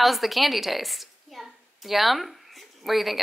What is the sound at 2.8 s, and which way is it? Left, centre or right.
Speech, centre.